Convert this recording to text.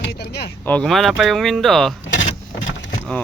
Heater niya. Oh, gumana pa yung window. Oh.